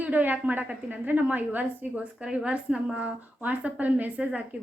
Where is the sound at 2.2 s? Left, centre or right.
Centre.